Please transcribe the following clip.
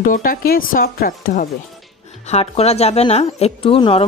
ডোটাকে সফট রাখতে হবে, হার্ড করা যাবে না, একটু নরম।